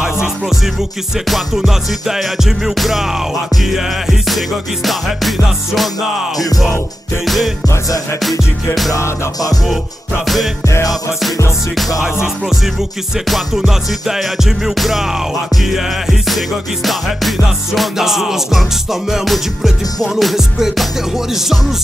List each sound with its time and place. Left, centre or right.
0.0 s music: centre
7.2 s music: centre
7.6 s music: left
8.2 s music: centre
8.9 s music: left
10.2 s music: centre
13.3 s music: centre